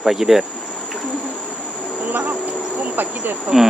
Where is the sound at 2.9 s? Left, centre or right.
Right.